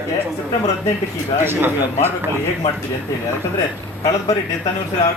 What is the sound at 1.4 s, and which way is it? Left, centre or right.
Speech, right.